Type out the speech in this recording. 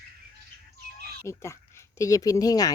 นี่จ้ะที่ยายพินให้หงาย